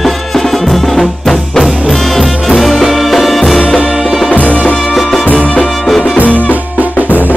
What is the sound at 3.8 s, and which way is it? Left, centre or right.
Music, right.